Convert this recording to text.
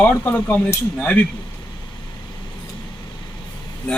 Third colour combination navy blue.